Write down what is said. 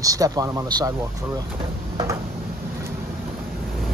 Step on them on the sidewalk, for real.